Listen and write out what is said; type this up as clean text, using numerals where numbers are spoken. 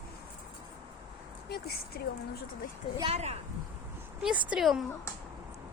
Якось стрьомно вже туди йти. Яра. Мені стрьомно.